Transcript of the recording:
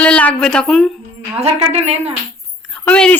লাগবে তখন। আধার কার্ডটা নে না। ও মেরি।